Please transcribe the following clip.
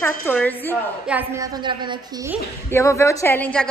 14. E as meninas estão gravando aqui. E eu vou ver o challenge agora.